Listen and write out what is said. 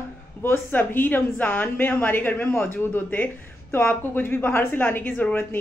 वो सभी रमज़ान में हमारे घर में मौजूद होते हैं, तो आपको कुछ भी बाहर से लाने की ज़रूरत नहीं।